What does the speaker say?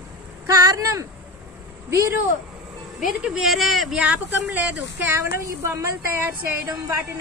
కారణం వీరికి వేరే వ్యాపకం లేదు, కేవలం ఈ బొమ్మలు తయారు చేయడం, వాటిని.